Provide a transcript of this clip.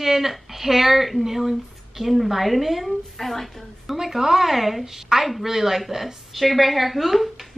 Hair, nail, and skin vitamins. I like those. Oh my gosh. I really like this. Sugarbear Hair who?